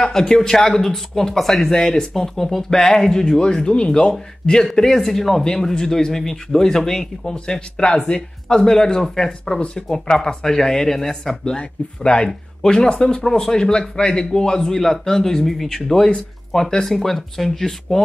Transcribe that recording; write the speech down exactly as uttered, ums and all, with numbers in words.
Aqui é o Thiago do Desconto Passagens Aéreas ponto com ponto b r, dia de hoje, domingão, dia treze de novembro de dois mil e vinte e dois. Eu venho aqui, como sempre, te trazer as melhores ofertas para você comprar passagem aérea nessa Black Friday. Hoje nós temos promoções de Black Friday Gol Azul e Latam dois mil e vinte e dois, com até cinquenta por cento de desconto.